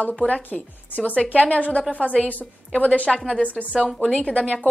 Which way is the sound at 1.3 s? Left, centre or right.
Left.